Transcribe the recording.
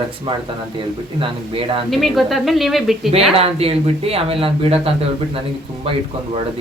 Drugs ಮಾಡ್ತಾನಂತ ಹೇಳ್ಬಿಟ್ಟು ನನಗೆ ಬೇಡ ಅಂತ ನಿಮಗೆ ಗೊತ್ತಾದ್ಮೇಲೆ ನೀವೇ ಬಿಟ್ಟಿದ್ದ? ಬೇಡ ಅಂತ ಹೇಳ್ಬಿಟ್ಟು, ಆಮೇಲೆ ನಾನು ಬಿಡಕ್ಕಂತ ಹೇಳ್ಬಿಟ್ಟು ನನಗೆ ತುಂಬಾ ಇಟ್ಕೊಂಡು ಹೊಡೆದು.